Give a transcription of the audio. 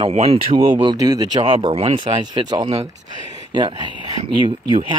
One tool will do the job, or one size fits all. No, yeah, you have.